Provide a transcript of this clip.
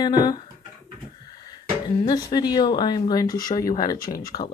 Anna. In this video, I am going to show you how to change color.